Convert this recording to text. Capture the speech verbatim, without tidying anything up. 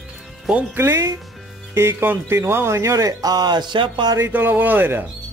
Un clic y continuamos, señores, a echar pajarito la voladera.